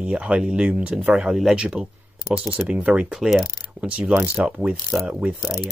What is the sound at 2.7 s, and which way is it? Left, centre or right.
Speech, right.